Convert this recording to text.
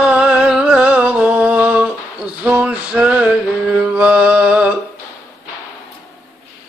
الرأس شيبا.